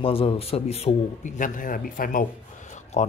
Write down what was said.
Bao giờ sợ bị xù, bị nhăn hay là bị phai màu. Còn.